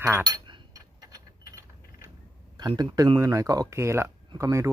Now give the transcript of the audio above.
ขาด ขันตึงๆมือหน่อยก็โอเคละก็ไม่รู้